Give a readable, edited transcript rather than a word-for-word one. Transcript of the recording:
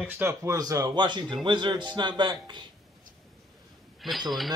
Next up was Washington Wizards snapback. Mitchell and